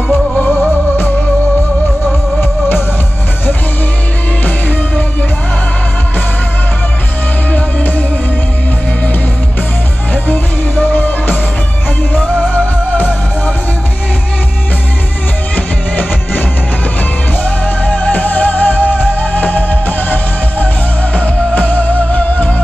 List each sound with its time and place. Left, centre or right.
0.1 s music: left
4.5 s music: left
10.1 s music: left
12.2 s music: centre
15.5 s music: left
21.1 s music: left